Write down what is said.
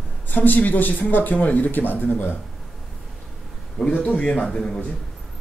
32도씨 삼각형을 이렇게 만드는 거야. 여기다 또 위에 만드는 거지.